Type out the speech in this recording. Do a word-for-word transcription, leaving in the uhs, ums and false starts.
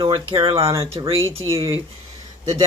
North Carolina, to read to you the